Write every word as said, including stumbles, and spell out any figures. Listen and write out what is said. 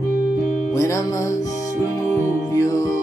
When I must remove your